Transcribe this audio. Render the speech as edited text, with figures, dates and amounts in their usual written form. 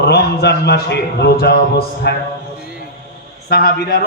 রমজান মাসে রোজা অবস্থায় সাহাবীরা।